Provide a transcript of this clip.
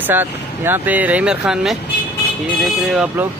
साथ यहाँ पे रहीम यार खान में, ये देख रहे हो आप लोग।